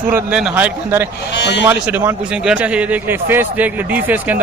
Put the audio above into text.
सूरत लेन height के अंदर है। और मालिक से डिमांड पूछेंगे। अच्छा ये देख ले, फेस देख ले, डी फेस के अंदर।